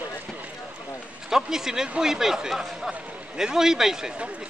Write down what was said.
Stopni si, nezvohýbej se. Nezvohýbej se, stopni.